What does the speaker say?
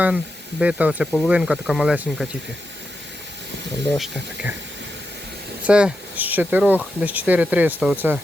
Бита оце половинка така малесенька тільки. Бачите, таке. Це з 4, десь 4300, оце.